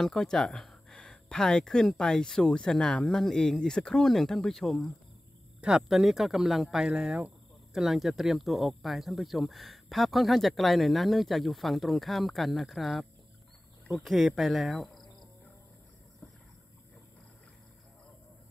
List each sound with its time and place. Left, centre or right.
0.0 s speech: centre
5.6 s speech: centre
6.9 s a sound: centre
7.8 s speech: centre